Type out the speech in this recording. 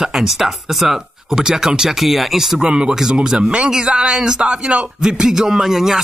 And stuff. Sasa kupitia akaunti yake ya Instagram amekuwa akizungumza mengi sana and stuff, vipigo, manyanyaso.